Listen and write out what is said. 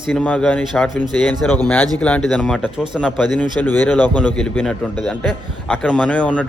Cinema కానీ short films ఏమైనా సరే ఒక మ్యాజిక్ లాంటిది అనమాట. చూస్తున్న 10 నిమిషాలు వేరే లోకంలోకి వెళ్ళిపోయినట్టు ఉంటుంది. అంటే అక్కడ మనమే ఉన్నట్టు.